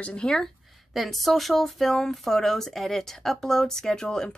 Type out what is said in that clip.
In here. Then social, film, photos, edit, upload, schedule,